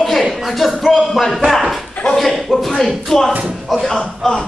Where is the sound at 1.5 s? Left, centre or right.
Centre.